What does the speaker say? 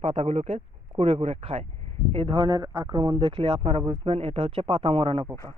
পাতাগুলোকে কুড়ে কুড়ে খায়। এই ধরনের আক্রমণ দেখলে আপনারা বুঝবেন এটা হচ্ছে পাতা মরানো পোকা।